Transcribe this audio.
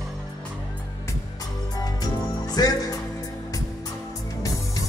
See?